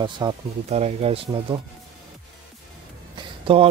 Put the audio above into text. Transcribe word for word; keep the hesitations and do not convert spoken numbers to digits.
साथ मिलता रहेगा इसमें। तो तो।